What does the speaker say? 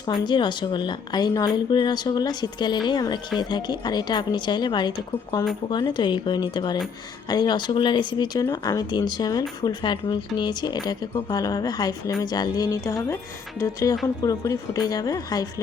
Spongy rasgulla. আর এই নলেন গুড়ের রসগোল্লা শীতকাল এলেই আমরা খেয়ে থাকি। আর এটা আপনি চাইলে বাড়িতে খুব কম উপকরণে তৈরি করে নিতে পারেন। আর এই রসগোল্লা রেসিপির জন্য আমি 300 ml full fat milk নিয়েছি। এটাকে খুব ভালোভাবে হাই ফ্লেমে জাল দিয়ে নিতে হবে। দুধটা যখন পুরোপুরি ফুটে যাবে হাই ফ্লেম।